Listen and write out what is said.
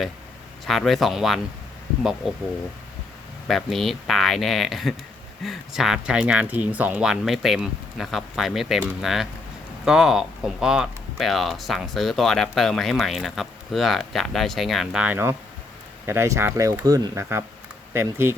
ชาร์จไว้ 2 วัน บอกโอ้โห แบบนี้ตายแน่ ชาร์จใช้งานทิ้ง 2 วันไม่เต็มนะครับ ไฟไม่เต็มนะ ก็ผมก็สั่งซื้อตัวอะแดปเตอร์มาให้ใหม่นะครับ เพื่อจะได้ใช้งานได้เนาะ จะได้ชาร์จเร็วขึ้นนะครับ เต็มที่